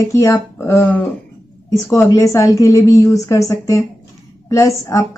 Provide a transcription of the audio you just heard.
कि आप इसको अगले साल के लिए भी यूज कर सकते हैं। प्लस आपका।